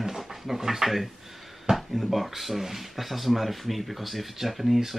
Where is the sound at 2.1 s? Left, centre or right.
Centre.